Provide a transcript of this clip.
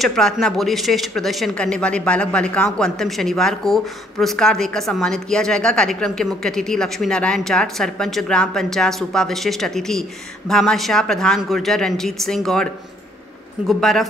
प्रार्थना बोली श्रेष्ठ प्रदर्शन करने वाले बालक बालिकाओं को अंतिम शनिवार को पुरस्कार देकर सम्मानित किया जाएगा। कार्यक्रम के मुख्य अतिथि लक्ष्मी नारायण जाट, सरपंच ग्राम पंचायत सुपा, विशिष्ट अतिथि भामाशाह प्रधान गुर्जर रणजीत सिंह गौड़ गुब्बारा।